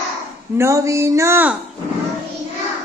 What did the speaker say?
નવીન.